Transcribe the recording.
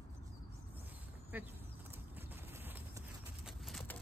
Fetch.